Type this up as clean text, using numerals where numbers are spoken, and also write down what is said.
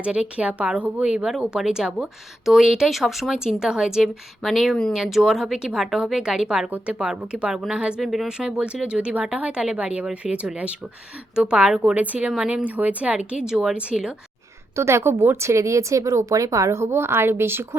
বাজারে খেয়া পার হবো, এবার ওপারে যাব। তো এটাই সব সময় চিন্তা হয় যে মানে জোয়ার হবে কি ভাটা হবে, গাড়ি পার করতে পারবো কি পারবো না। হাজব্যান্ড বেরোনোর সময় বলছিল যদি ভাটা হয় তাহলে বাড়ি আবার ফিরে চলে আসবো। তো পার করেছিলাম, মানে হয়েছে আর কি, জোয়ার ছিল। তো দেখো বোট ছেড়ে দিয়েছে, এবার ওপারে পার হবো। আর বেশিক্ষণ।